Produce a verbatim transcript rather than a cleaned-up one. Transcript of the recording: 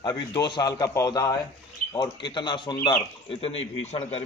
अभी दो साल का पौधा है और कितना सुंदर, इतनी भीषण गर्मी।